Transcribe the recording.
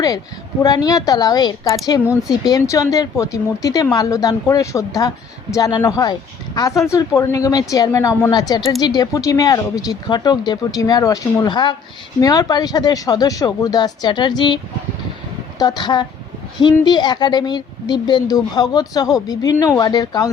পুরানিয়া তালাওয়ের কাছে মুন্সী প্রেমচন্দের প্রতিমূর্তিতে মাল্যদান করে শ্রদ্ধা জানানো হয়। আসানসোল পৌর নিগমের chairman Amarnath Chatterjee, deputy mayor Abhijit Ghatak, deputy mayor Asimul Haque, mayor পরিষদের সদস্য গুরুদাস চ্যাটার্জি তথা হিন্দি একাডেমির দিব্যেন্দু ভগত সহ বিভিন্ন ওয়ার্ডের।